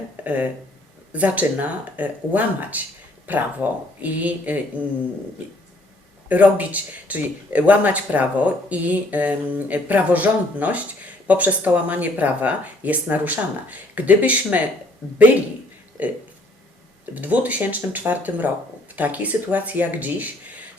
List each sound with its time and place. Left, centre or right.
0.2 s speech: centre
6.2 s speech: centre
16.0 s speech: right
17.2 s speech: right